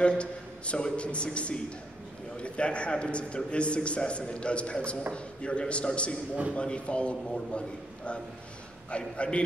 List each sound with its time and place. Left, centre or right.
0.2 s a man's voice: left